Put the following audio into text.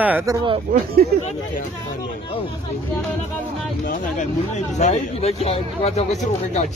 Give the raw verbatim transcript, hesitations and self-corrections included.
Terba.